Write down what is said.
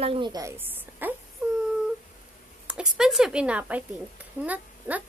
Lang niya, guys. Ay, expensive enough, I think. Not